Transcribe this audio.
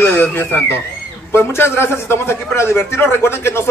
Dios mío santo. Pues muchas gracias, estamos aquí para divertirnos. Recuerden que no